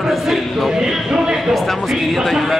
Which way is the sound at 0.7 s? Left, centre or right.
Centre.